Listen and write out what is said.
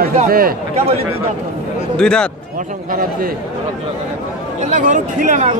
দুই দাঁত।